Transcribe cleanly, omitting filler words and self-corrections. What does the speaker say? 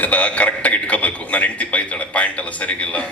ಎಲ್ಲ ಕರೆಕ್ಟಾಗಿ ಇಟ್ಕೋಬೇಕು. ನಾನು ಹೆಂಡತಿ ಬೈತಾಳೆ, ಪ್ಯಾಂಟ್ ಎಲ್ಲ ಸರಿಗಿಲ್ಲ.